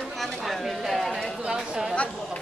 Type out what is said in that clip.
他那个。